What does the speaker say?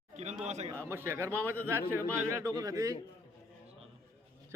किरण बुवा सगळ्या. मग शेखर मामाचं जात, शेखर मामा डोकं खाते.